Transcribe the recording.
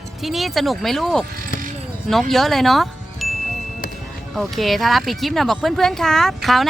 ที่นี่สนุกไหมลูก นกเยอะเลยเนาะ โอเคทาราปิดคลิปนะบอกเพื่อนๆครับคราวหน้า